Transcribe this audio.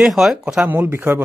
এই হয় কথা মূল বিষয়বস্তু।